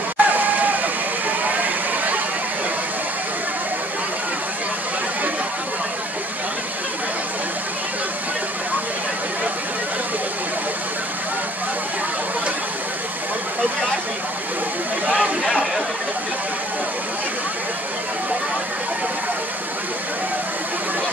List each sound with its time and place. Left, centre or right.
0.2 s a sound: right
1.4 s vehicle: right
15.0 s chatter: right
15.4 s chatter: centre